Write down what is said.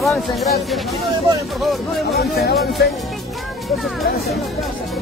Avancen, gracias. No demoren, por favor, no demoren. Avancen, avancen. Los esperamos en la casa.